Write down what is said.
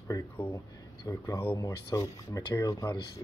Pretty cool. So it's gonna hold more soap. The material's not as